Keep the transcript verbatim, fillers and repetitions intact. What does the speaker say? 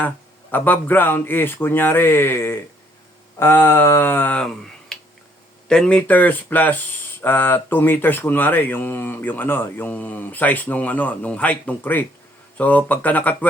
Above ground is kunyari um, ten meters plus uh, two meters kunwari yung yung ano, yung size nung ano, nung height nung crate. So pagka naka